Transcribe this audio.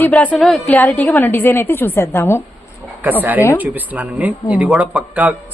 ఈ బ్రాసోలో క్లారిటీగా మనం డిజైన్ అయితే చూసేద్దాము. ఒక్క శారీ చూపిస్తున్నానండి. ఇది కూడా పక్కా.